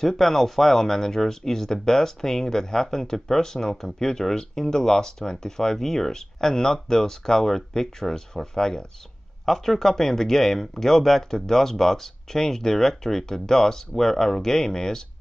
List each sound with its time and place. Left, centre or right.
0.0 s speech: centre
9.5 s speech: centre